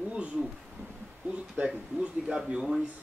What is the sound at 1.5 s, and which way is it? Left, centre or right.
Speech, right.